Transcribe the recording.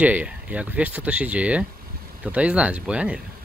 Dzieje. Jak wiesz, co to się dzieje, to daj znać, bo ja nie wiem.